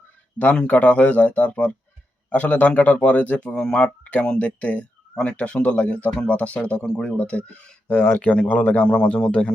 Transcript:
ধান কাটা হয়ে যায়। তারপর আসলে ধান কাটার পরে যে মাঠ কেমন দেখতে অনেকটা সুন্দর লাগে, তখন বাতাস ছাড়ে, তখন ঘুড়ি উড়াতে আর কি অনেক ভালো লাগে। আমরা মাঝে মধ্যে এখানে।